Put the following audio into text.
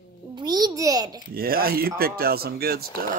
We did. Yeah, you picked out some good stuff.